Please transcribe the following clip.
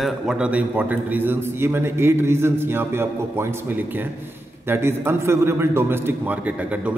What are the important reasons? ये मैंने 8 reasons यहाँ पे आपको पॉइंट्स में लिखे हैं। That is unfavourable domestic market. अगर